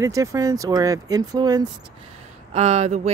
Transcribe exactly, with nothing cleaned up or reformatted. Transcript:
A difference or have influenced uh, the way.